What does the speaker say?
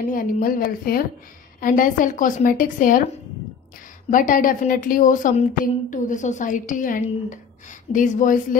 Any animal welfare, and I sell cosmetics here, but I definitely owe something to the society and these voiceless.